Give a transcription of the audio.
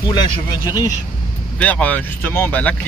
Là, je me dirige vers justement la